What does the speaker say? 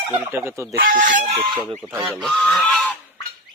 পরিটাকে তো দেখতেছি না, দেখতে হবে কোথায় গেল।